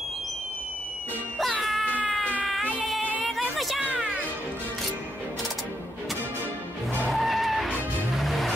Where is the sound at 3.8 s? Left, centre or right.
Right.